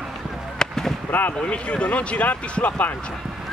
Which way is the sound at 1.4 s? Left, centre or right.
Left.